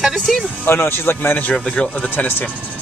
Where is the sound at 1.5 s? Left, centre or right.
Left.